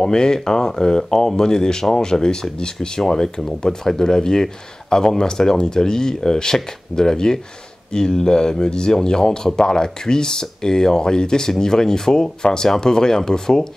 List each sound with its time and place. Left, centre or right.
0.0 s speech: left